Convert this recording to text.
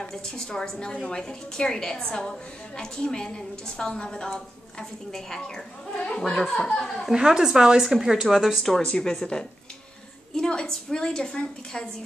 Of the two stores in Illinois that carried it, so I came in and just fell in love with everything they had here. Wonderful. And how does Volli's compare to other stores you visited? You know, it's really different because you